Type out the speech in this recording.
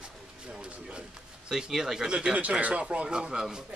Yeah, what is it like? So you can get like Didn't the Channing Swap Frog rolling?